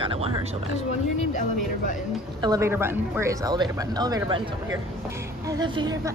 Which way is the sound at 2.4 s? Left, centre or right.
Centre.